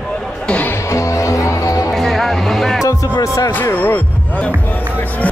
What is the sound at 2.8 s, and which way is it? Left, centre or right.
Music, left.